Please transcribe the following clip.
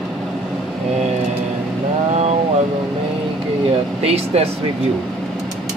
And now I will make a taste test review.